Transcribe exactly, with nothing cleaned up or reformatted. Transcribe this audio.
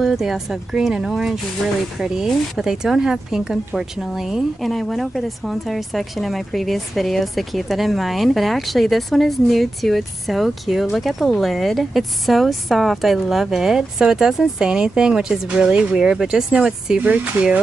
They also have green and orange, really pretty, but they don't have pink, unfortunately. And I went over this whole entire section in my previous video, so keep that in mind. But actually, this one is new too. It's so cute. Look at the lid. It's so soft. I love it. So it doesn't say anything, which is really weird, but just know it's super cute.